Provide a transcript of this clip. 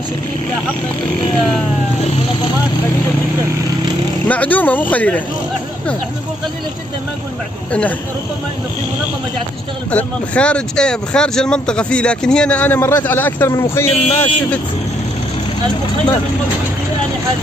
شديد لاحظنا ان المنظمات قليله جدا. معدومة مو قليله. إحنا نقول قليله جدا، ما نقول معدومة. نعم. ربما انه في منظمة قاعد تشتغل خارج، إيه، خارج المنطقة فيه، لكن هنا أنا مريت على أكثر من مخيم ما شفت. المخيم الموجود يعني.